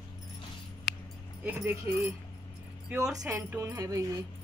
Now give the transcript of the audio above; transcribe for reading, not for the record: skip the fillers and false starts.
एक देखिए ये प्योर सैंटून है भाई ये।